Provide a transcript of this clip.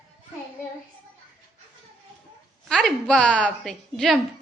अरे बापरे, जंप.